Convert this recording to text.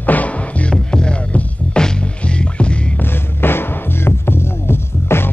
I'ma hit a hatter. Kiki and the Negative Crew.